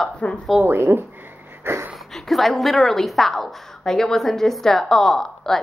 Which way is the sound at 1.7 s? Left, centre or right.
Right.